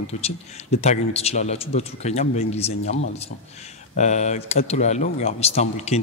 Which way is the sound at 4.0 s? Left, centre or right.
Left.